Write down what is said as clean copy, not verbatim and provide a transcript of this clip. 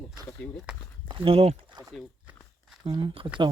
ปลาซิวดิ ยังลง ปลาซิว เขาเจ้า